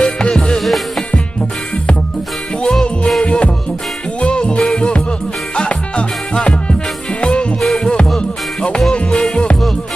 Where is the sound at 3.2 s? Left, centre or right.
Left.